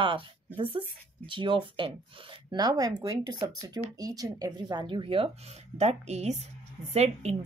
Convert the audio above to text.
This is g of n. Now I am going to substitute each and every value here. That is z.